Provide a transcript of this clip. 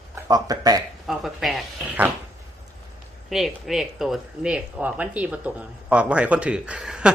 ออกแปลก ออกแปลก ๆครับ ๆเลขตัวเลขออกวันที่บ่ตรง ออกมาให้คนถือ